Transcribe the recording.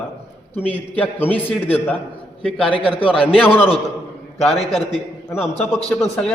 तुम्ही इतक्या कमी सीट देता, हे कार्यकर्त्यावर अन्याय होणार होतं. कार्यकर्ते आणि आमचा पक्ष पण सगळ्या.